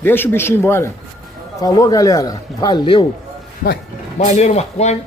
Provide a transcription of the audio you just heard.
Deixa o bichinho embora. Falou, galera. Valeu. Maneiro, Marconi.